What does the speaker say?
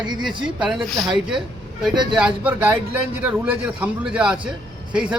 লাগিয়ে দিয়েছি প্যানেলের যে হাইটে। তো এটা যে as per guideline যেটা রুলে, যেটা থাম রুলে যা আছে সেই হিসাবে।